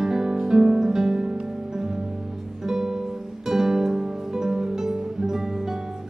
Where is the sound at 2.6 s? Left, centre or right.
Centre.